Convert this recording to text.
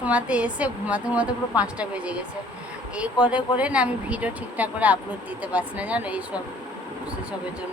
ঘুমাতে এসে ঘুমাতে ঘুমাতে পুরো 5টা বেজে গেছে। এই করে করে না আমি ভিডিও ঠিকঠাক করে আপলোড দিতে পারছি না, জানো, এইসব সেসবের জন্য।